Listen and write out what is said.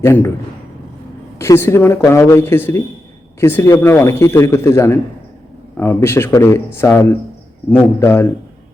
এন্ডুরি। খিচুড়ি মানে কণাবাই খিচুড়ি। খিচুড়ি আপনারা অনেকেই তৈরি করতে জানেন, বিশেষ করে চাল, মুগ ডাল,